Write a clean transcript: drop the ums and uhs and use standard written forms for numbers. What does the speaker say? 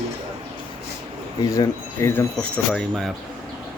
এই যেন কষ্টটা এই মায়ার।